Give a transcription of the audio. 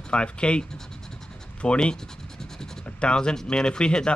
5K, 40, 1,000. Man, if we hit that